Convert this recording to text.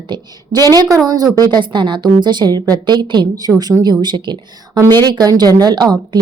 जेणेकरून झोपेत असताना तुमचं शरीर प्रत्येक थेंब शोषून घेऊ शकेल. American journal of